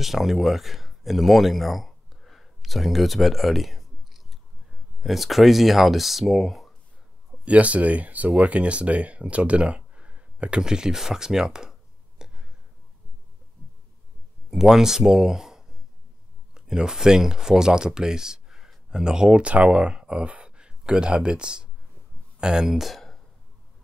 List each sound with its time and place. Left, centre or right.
0.0 s speech: centre
7.4 s speech: centre
12.2 s whispering: centre
14.6 s speech: centre